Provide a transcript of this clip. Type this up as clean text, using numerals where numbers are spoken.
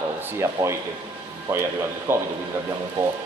Sia poi che poi è arrivato il Covid, quindi l'abbiamo un po'